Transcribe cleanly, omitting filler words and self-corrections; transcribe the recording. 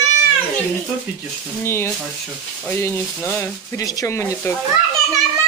Вы что, не топите, что ли? Нет. А что? А я не знаю. Гриш, чем мы не топим?